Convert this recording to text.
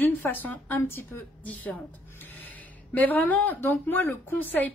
D'une façon un petit peu différente. Mais vraiment, donc moi, le conseil